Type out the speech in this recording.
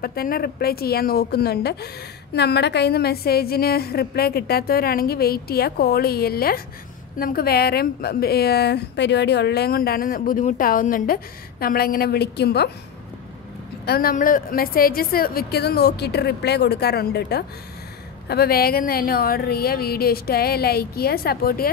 അപ്പം തന്നെ റിപ്ലൈ ചെയ്യാൻ നോക്കുന്നുണ്ട്. നമ്മുടെ കയ്യിൽ നിന്ന് മെസ്സേജിന് റിപ്ലൈ കിട്ടാത്തവരാണെങ്കിൽ വെയിറ്റ് ചെയ്യുക, കോൾ ചെയ്യല്. നമുക്ക് വേറെയും പരിപാടി ഉള്ളതും കൊണ്ടാണ് ബുദ്ധിമുട്ടാവുന്നുണ്ട് നമ്മളെങ്ങനെ വിളിക്കുമ്പം. അത് നമ്മൾ മെസ്സേജസ് മിക്കതും നോക്കിയിട്ട് റിപ്ലൈ കൊടുക്കാറുണ്ട് കേട്ടോ. അപ്പോൾ വേഗം തന്നെ ഓർഡർ ചെയ്യുക. വീഡിയോ ഇഷ്ടമായ ലൈക്ക് ചെയ്യുക, സപ്പോർട്ട് ചെയ്യുക.